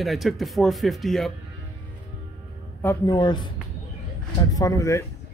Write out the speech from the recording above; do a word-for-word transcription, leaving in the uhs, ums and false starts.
And I took the four fifty up, up north, had fun with it.